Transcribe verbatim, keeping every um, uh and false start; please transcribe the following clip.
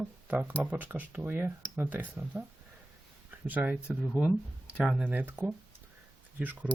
Та кнопочка, що є, натиснута. Включається двигун, тягне нитку, ліжко.